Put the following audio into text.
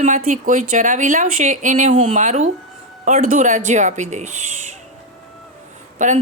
માંથી કોઈ ચરાવી લાવશે એને હું મારું અડધું રાજ્ય આપી દઈશ. પરંતુ